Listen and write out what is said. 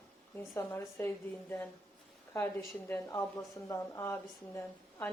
İnsanları sevdiğinden, kardeşinden, ablasından, abisinden,